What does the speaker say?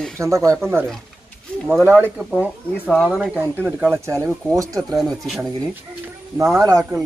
പക്ഷെ എന്താ കുഴപ്പമെന്താ അറിയോ, മുതലാളിക്കിപ്പോൾ ഈ സാധനം കിണറ്റിൽ നിന്ന് എടുക്കാനുള്ള ചിലവ് കോസ്റ്റ് എത്രയാണെന്ന് വെച്ചിട്ടാണെങ്കിൽ നാലാക്കുള്ള.